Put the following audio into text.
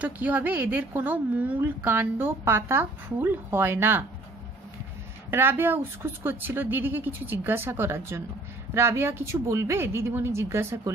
কি হবে? এদের কোনো মূল, কাণ্ড, পাতা, ফুল হয় না। রাবেয়া উসখুস করছিল দিদিকে কিছু জিজ্ঞাসা করার জন্য। রাবেয়া কিছু বলবে? দিদিমণি জিজ্ঞাসা করলেন।